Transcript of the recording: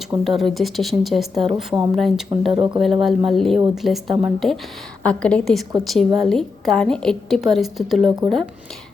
Registration చేస్తారు, form రాయించుకుంటారు. ఒకవేళ వాళ్ళు మళ్ళీ వదిలేస్తామంటే అక్కడే తీసుకొచ్చి ఇవ్వాలి. కానీ ఎట్టి పరిస్థితుల్లో కూడా.